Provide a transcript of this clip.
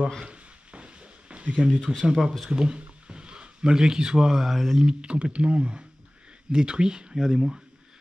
Il y a quand même des trucs sympas parce que bon, malgré qu'il soit à la limite complètement détruit, regardez-moi.